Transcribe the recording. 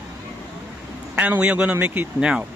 And we are gonna make it now.